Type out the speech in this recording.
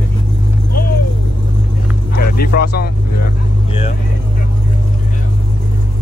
Got a defrost on? Yeah. Yeah.